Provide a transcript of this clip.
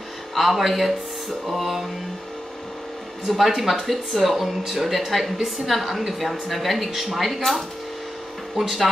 Aber jetzt, sobald die Matrize und der Teig ein bisschen dann angewärmt sind, dann werden die geschmeidiger. Und da